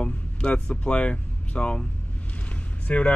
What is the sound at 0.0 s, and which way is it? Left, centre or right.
Speech, left.